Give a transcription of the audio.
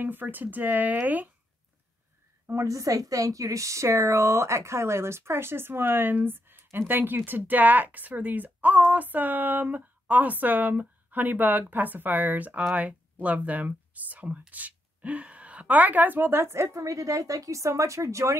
For today, I wanted to say thank you to Cheryl at Kylela's Precious Ones, and thank you to Dax for these awesome, awesome honeybug pacifiers. I love them so much. All right, guys, well, that's it for me today. Thank you so much for joining.